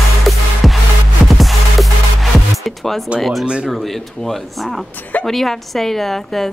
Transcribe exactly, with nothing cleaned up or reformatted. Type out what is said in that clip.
It was lit. Was. Literally, it was. Wow. What do you have to say to the